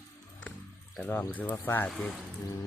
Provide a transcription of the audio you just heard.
กระรองคือว่าฟ้าติ